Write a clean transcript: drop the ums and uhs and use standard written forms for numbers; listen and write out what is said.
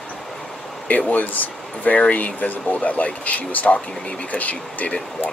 It was very visible that, like, she was talking to me because she didn't want